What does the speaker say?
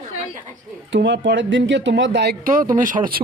তোমার পরের দিনকে তোমার দায়িত্ব, তুমি সরস্বতী।